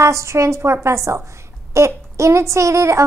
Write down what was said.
Transport vessel. It imitated a